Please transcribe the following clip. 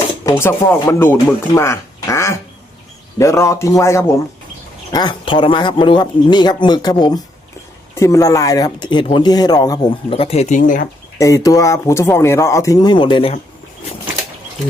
ผงซักฟอกมันดูดหมึกขึ้นมาอ่ะ เดี๋ยวรอทิ้งไว้ครับผม อ่ะถอดออกมาครับมาดูครับนี่ครับหมึกครับผม ที่มันละลายนะครับ เหตุผลที่ให้รองครับผม แล้วก็เททิ้งเลยครับไอตัวผงซักฟอกเนี่ยเราเอาทิ้งให้หมดเลยนะครับ